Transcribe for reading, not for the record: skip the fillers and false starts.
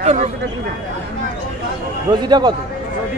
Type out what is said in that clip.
রোজিটা কত?